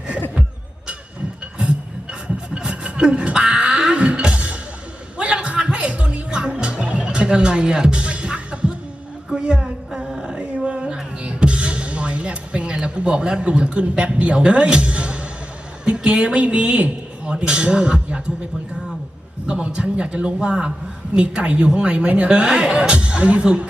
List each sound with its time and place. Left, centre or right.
2.6 s music: centre
9.3 s a sound: centre
10.3 s a sound: right
11.2 s music: right
15.8 s a woman's voice: centre
19.5 s speech: centre